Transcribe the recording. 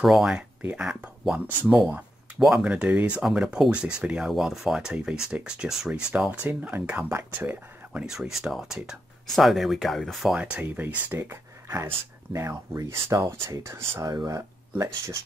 Try the app once more. What I'm going to do is I'm going to pause this video while the Fire TV Stick's just restarting and come back to it when it's restarted. So there we go, the Fire TV Stick has now restarted. So let's just